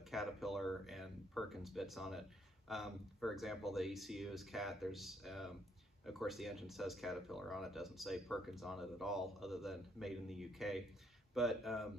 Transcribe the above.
Caterpillar and Perkins bits on it. For example, the ECU is Cat. There's, of course, the engine says Caterpillar on it, doesn't say Perkins on it at all, other than made in the UK. But